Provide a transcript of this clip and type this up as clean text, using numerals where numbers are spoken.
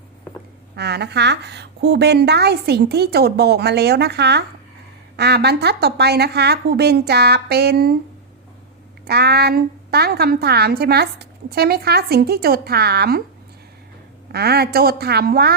นะคะครูเบนได้สิ่งที่โจทย์บอกมาแล้วนะคะ บรรทัดต่อไปนะคะครูเบนจะเป็นการตั้งคำถามใช่ไหมใช่ไหมคะ สิ่งที่โจทย์ถาม โจทย์ถามว่า